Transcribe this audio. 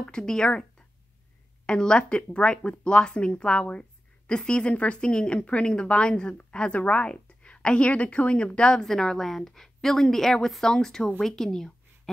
The earth and left it bright with blossoming flowers. The season for singing and pruning the vines has arrived. I hear the cooing of doves in our land, filling the air with songs to awaken you.